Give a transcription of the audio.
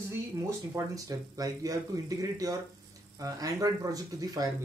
Is the most important step. Like you have to integrate your Android project to the Firebase.